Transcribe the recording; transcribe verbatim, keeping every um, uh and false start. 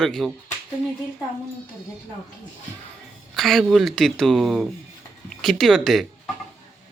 घेऊ? तुम्ही दिलता म्हणून तर घेतला हो की. काय बोलती तू? किती होते?